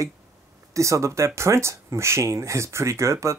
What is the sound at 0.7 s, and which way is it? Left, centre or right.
Speech, right.